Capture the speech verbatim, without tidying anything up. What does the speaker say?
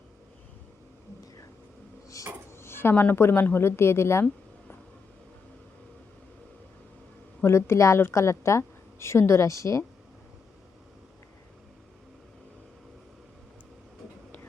সামান্য পরিমাণ হলুদ দিয়ে দিলাম। হলুদ দিলে আলুর কালারটা সুন্দর আসে।